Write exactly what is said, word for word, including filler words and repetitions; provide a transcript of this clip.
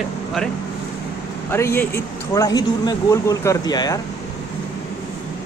अरे अरे ये थोड़ा ही दूर में गोल गोल कर दिया यार।